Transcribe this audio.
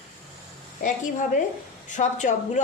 একইভাবে সব চপগুলো।